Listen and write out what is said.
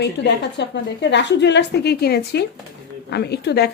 একটু দেখাচ্ছি আপনাদেরকে, রাসু জুয়েলার্স থেকেই কিনেছি। আমি একটু।